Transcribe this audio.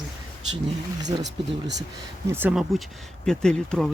Чи ні? Зараз подивлюся. Ні, це, мабуть, 5-літровий.